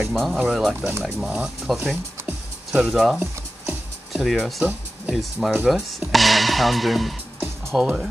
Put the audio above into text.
Magmar, I really like that Magmar art. Koffing, Totodile, Teddiursa is my reverse, and Houndoom Holo.